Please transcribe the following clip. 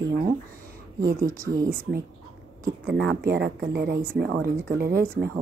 हूँ। ये देखिए इसमें कितना प्यारा कलर है, इसमें ऑरेंज कलर है, इसमें।